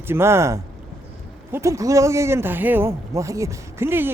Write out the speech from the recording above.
지만 보통 그 가격에는 다 해요. 뭐 근데 이제.